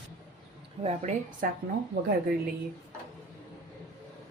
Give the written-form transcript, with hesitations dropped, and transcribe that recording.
હવે આપણે શાકનો વઘાર કરી લઈએ.